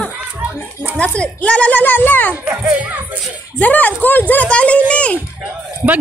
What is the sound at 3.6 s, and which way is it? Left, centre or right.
Speech, left.